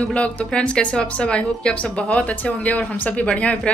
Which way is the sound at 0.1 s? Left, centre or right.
Centre.